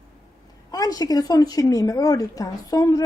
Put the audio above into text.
Aynı şekilde son 3 ilmeğimi ördükten sonra